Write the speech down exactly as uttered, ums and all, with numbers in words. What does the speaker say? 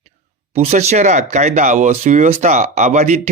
पुसद शहरात कायदा व सुव्यवस्था अबाधित.